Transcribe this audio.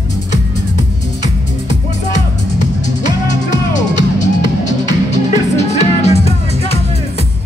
What's up? What up, though? Mr. Jeremy Collins.